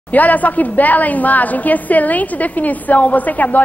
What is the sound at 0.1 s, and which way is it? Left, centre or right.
A woman's voice, left.